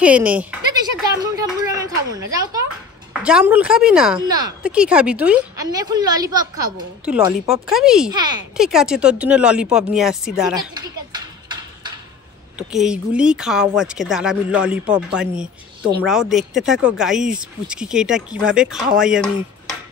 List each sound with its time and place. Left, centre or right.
0.0 s a woman's voice: centre
3.1 s a woman's voice: centre
7.6 s speech: centre
8.1 s a woman's voice: centre
8.5 s speech: centre
10.5 s a sound: centre
12.5 s speech: centre